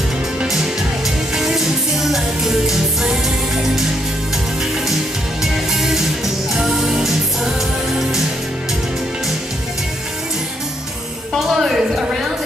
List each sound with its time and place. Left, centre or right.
1.3 s music: centre
5.4 s music: centre
11.3 s a sound: centre